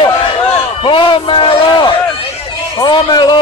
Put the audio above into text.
Pomelo! Pomelo!